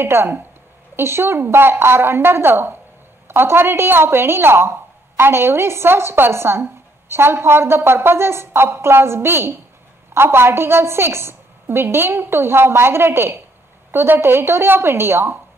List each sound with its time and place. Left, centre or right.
0.0 s a woman's voice: right